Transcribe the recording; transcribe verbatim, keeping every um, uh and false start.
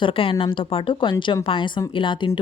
సొరకాయ అన్నంతో పాటు కొంచెం పాయసం ఇలా తింటూ.